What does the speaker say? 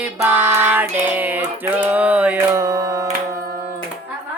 Birthday to you.